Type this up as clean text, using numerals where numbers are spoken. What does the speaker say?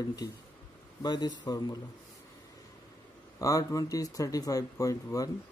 By this formula. R20 is 35.1.